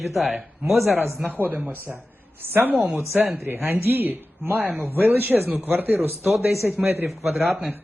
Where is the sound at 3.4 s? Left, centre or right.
Right.